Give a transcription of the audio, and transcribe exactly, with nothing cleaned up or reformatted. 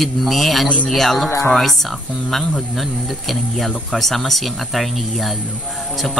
Me aning yellow car sa akong manghod, no? Nindot kay ng yellow car sama siyang attire nga yellow. So.